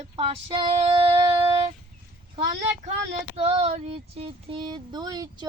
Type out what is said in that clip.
পাশে, ক্ষণে ক্ষণে তোর চিঠি দুই।